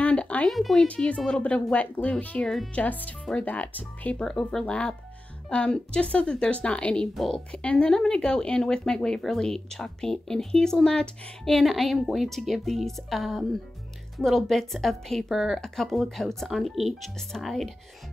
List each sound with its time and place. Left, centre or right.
0.0 s music: left
0.5 s speech: centre
0.7 s speech: left
2.4 s speech: centre
2.7 s speech: left
4.2 s speech: centre
11.5 s speech: centre
15.3 s speech: centre
15.6 s speech: centre